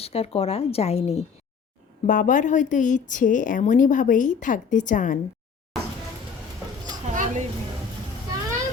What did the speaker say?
করা যায়নি। বাবার হয়তো ইচ্ছে এমনইভাবেই থাকতে চান।